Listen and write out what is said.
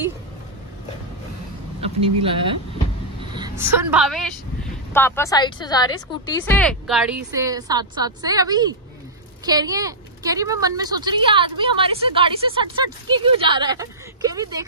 अपनी भी लाया है। सुन भावेश, पापा साइड से जा रहे स्कूटी से, गाड़ी से साथ साथ से। अभी कह रही है, मैं मन में सोच रही है आदमी हमारे से गाड़ी से सट सट के क्यों जा रहा है। कह रही देख।